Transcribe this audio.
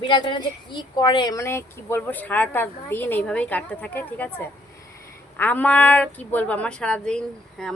বিড়ালটা যে কি করে, মানে কি বলবো, সারাটা দিন এইভাবেই কাটতে থাকে, ঠিক আছে। আমার কি বলবো, আমার সারাদিন।